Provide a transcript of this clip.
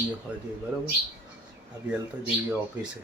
હોજે, બરાબર. આ હાલ તો જઈએ ઓફિસે.